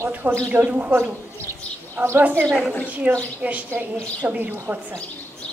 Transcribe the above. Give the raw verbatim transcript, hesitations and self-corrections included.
Odchodu do důchodu. A vlastně tady učil ještě i coby důchodce.